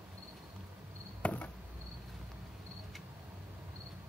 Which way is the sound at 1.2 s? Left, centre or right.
Centre.